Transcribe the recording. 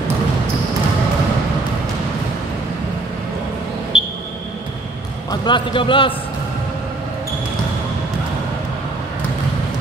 14-13.